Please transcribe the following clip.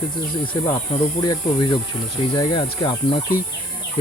হিসেবে আপনার উপরেই একটা অভিযোগ ছিল, সেই জায়গায় আজকে আপনাকেই।